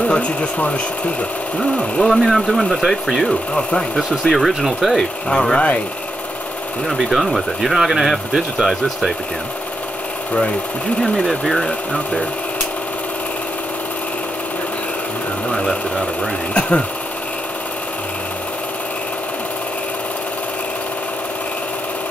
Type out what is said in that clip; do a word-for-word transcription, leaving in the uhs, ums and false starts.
I thought you just wanted a Chattooga. No, well, I mean, I'm doing the tape for you. Oh, thanks. This is the original tape. All right. We're going to be done with it. You're not going to have to digitize this tape again. Right. Would you hand me that beer out there? I know I left it out of range.